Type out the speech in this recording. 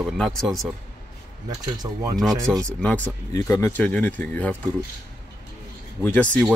A knock sensor. Knock sensor want to change? Knock sensor, knock, you cannot change anything. You have to. We just see what.